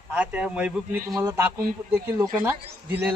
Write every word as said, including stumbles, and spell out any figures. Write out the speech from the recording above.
हा त्या महबूबने तुम्हाला दाखवून देखील लोकांना दिलेला.